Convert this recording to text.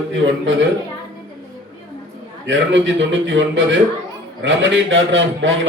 9 299 Ramani daughter of மோகன்.